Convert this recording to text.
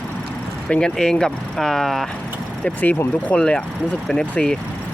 เป็นกันเองกับFC ผมทุกคนเลยอะรู้สึกเป็น FC